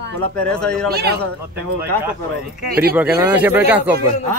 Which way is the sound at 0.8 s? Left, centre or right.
Right.